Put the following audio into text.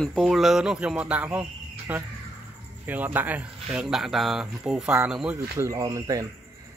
ពូលលើនោះខ្ញុំអត់ដាក់ផងណា យើងអត់ដាក់ទេ យើងដាក់តែអំពូលហ្វាហ្នឹងមួយ គឺភ្លឺល្អមែនទែន។